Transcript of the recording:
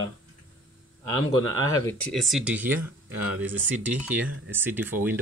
I have a CD here. There's a CD here, a CD for Windows.